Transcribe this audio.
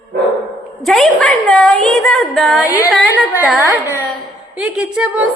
ಜೈ ಪಣ್ಣ ಇದಾದ ಈ ಫ್ಯಾನ್ ಅತ್ತ ಈ ಕಿಚ್ಚ ಬಾಸ್.